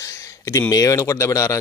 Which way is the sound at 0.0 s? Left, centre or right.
Left.